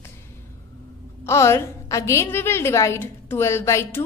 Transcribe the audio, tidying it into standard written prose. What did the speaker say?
Or again we will divide 12 by 2.